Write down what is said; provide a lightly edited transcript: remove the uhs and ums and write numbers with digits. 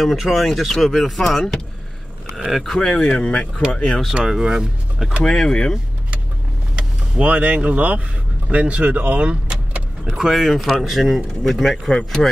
I'm trying just for a bit of fun, aquarium macro, you know, so aquarium, wide angle off, lens hood on, aquarium function with MacroPro.